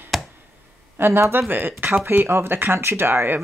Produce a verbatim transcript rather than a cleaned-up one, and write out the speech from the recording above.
Another copy of the Country Diary of